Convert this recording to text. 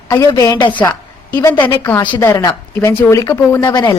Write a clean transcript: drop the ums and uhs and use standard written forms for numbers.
അയ്യോ വേണ്ട അച്ഛാ, ഇവൻ തന്നെ കാശ് തരണം. ഇവൻ ജോലിക്ക് പോകുന്നവനല്ല.